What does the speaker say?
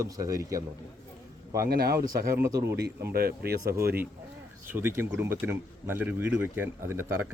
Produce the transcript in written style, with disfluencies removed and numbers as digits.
സഹകരിക്കാന്ന് പറഞ്ഞു. അപ്പോൾ അങ്ങനെ ആ ഒരു സഹകരണത്തോടു കൂടി നമ്മുടെ പ്രിയ സഹോദരി ശ്രുതിക്കും കുടുംബത്തിനും നല്ലൊരു വീട് വയ്ക്കാൻ അതിന്റെ തറക്കല്ല്.